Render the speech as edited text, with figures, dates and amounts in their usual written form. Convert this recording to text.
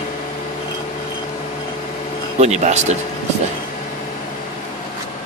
Go on, you bastard.